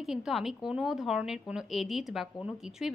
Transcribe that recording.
কিন্তু আমি কোনো ধরনের কোনো এডিট বা কোনো কিছুই।